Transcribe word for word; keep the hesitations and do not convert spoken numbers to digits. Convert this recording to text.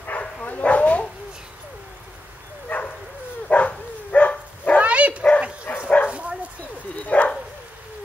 Hallo? Bleib! Ich muss auch mal.